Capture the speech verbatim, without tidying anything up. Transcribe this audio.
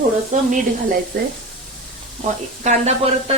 थोडंसं मीठ घालायचंय. मग कांदा परतता.